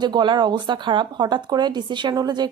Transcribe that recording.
যে গলার অবস্থা খারাপ। হঠাৎ করে ডিসিশন হলো যে।